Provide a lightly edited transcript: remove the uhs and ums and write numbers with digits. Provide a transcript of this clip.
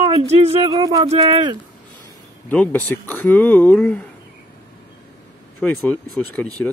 10-0, bordel. Donc, bah, c'est cool. Tu vois, il faut se qualifier.